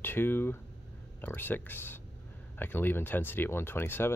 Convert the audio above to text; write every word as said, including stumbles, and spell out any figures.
Two, number six. I can leave intensity at one twenty-seven.